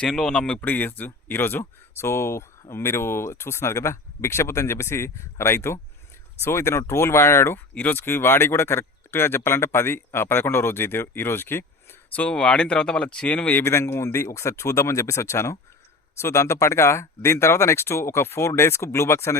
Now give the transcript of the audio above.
చేనులో ఉన్నాము ఇప్పుడు ఈరోజు. సో మీరు చూస్తున్నారు కదా, భిక్షపతి అని చెప్పేసి రైతు. సో ఇతను ట్రోల్ వాడాడు ఈ రోజుకి. వాడి కూడా కరెక్ట్గా చెప్పాలంటే 11వ రోజు ఇది ఈ రోజుకి. సో వాడిన తర్వాత వాళ్ళ చేను ఏ విధంగా ఉంది ఒకసారి చూద్దామని చెప్పేసి వచ్చాను. సో దాంతోపాటుగా దీని తర్వాత నెక్స్ట్ ఒక 4 డేస్కు బ్లూ బాక్స్ అనేది.